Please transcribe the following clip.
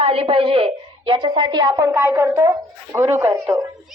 आली पाहिजे, याच्यासाठी आपण काय करतो? गुरु करतो.